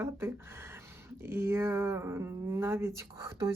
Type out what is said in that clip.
І навіть хтось.